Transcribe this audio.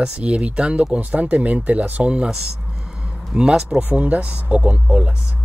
Y evitando constantemente las zonas más profundas o con olas.